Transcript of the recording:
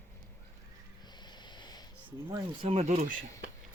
Знімаємо саме дорожче.